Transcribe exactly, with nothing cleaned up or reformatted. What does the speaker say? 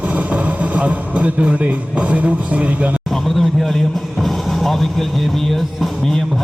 അത്ലറ്റുകളുടെ salute സ്വീകരിക്കാൻ അമൃത വിദ്യാലയം, Avikkal J B S, B M.